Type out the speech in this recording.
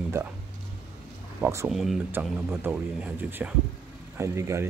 ꯋꯥꯛꯁꯣꯞ ꯃꯅꯨꯡꯗ ꯆꯪꯅꯕ ꯇꯧꯔꯤꯅꯦ ꯍꯧꯖꯤꯛꯁꯦ꯫ ꯍꯥꯏꯗꯤ ꯒꯥꯔꯤ꯫